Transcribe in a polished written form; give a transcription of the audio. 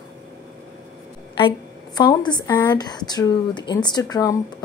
I found this ad through the Instagram.